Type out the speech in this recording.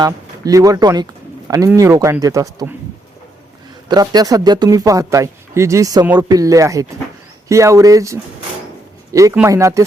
Liver tonic आणि Neurokind देत असतो. तर आता सध्या तुम्ही पाहताय, ही जी समोर पिल्ले आहेत, ही ॲव्हरेज 1 महिना ते